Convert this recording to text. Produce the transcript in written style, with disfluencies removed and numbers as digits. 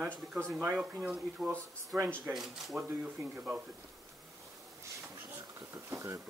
Match? Because in my opinion it was strange game. What do you think about it? Какая